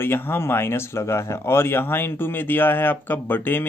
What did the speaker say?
यहाँ माइनस लगा है और यहाँ इंटू में दिया है आपका बटे में।